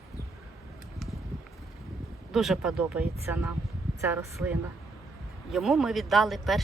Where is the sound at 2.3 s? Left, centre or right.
Centre.